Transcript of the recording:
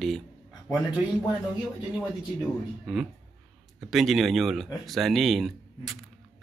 Bwana to in bwana donge iwacho ni wadhi Chidori. Hmm? Apenji ni Onyulo, sani in.